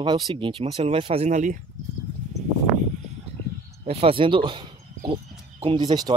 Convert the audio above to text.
Vai o seguinte, Marcelo vai fazendo ali. Vai fazendo, como diz a história.